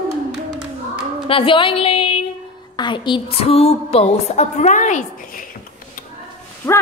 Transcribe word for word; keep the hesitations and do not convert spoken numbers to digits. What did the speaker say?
Là Diệu Anh Linh. I eat two bowls of rice.